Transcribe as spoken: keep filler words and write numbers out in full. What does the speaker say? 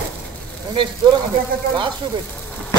రమేష్ దూరంగా లాస్ట్ పెట్టు.